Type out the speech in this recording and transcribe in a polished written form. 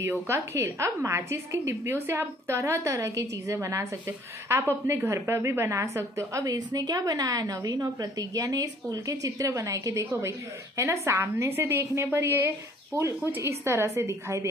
का खेल। अब माचिस की डिब्बियों से आप तरह तरह की चीज़ें बना सकते हो, आप अपने घर पर भी बना सकते हो। अब इसने क्या बनाया, नवीन और प्रतिज्ञा ने इस पुल के चित्र बनाए कि देखो भाई, है ना, सामने से देखने पर ये पुल कुछ इस तरह से दिखाई दे।